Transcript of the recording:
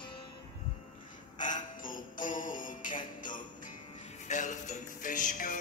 Apple, ball, cat, dog, elephant, fish, goat.